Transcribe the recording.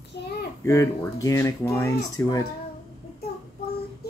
Good organic lines to it.